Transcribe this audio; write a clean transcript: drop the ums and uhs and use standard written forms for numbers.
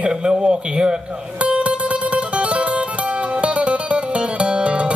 Milwaukee, here I come.